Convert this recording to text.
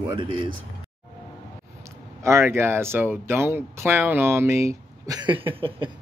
What it is. All right, guys, so don't clown on me.